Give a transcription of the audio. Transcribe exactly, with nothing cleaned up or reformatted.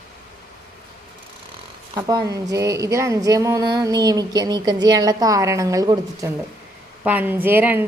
അപ്പോൾ അഞ്ച് ഇതിൽ അഞ്ച് മൂന്ന് നിയമിക്കുക നീക്കം ചെയ്യാനുള്ള കാരണങ്ങൾ കൊടുത്തിട്ടുണ്ട്. അപ്പോൾ അഞ്ച് രണ്ട്.